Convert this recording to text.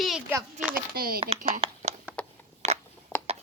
พี่กับพี่ใบเตยนะคะ